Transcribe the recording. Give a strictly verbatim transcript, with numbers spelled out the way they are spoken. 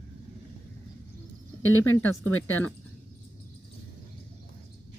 Elephant tusk పెట్టాను.